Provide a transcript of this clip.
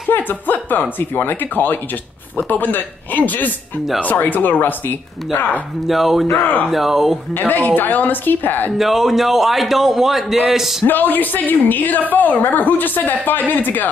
Yeah, it's a flip phone. See, if you want to make a call, you just flip open the hinges. No. Sorry, it's a little rusty. No, no, no, no, And then you dial on this keypad. No, no, I don't want this. No, you said you needed a phone. Remember who just said that 5 minutes ago?